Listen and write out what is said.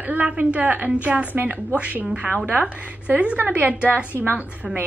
Lavender and jasmine washing powder. So this is going to be a dirty month for me.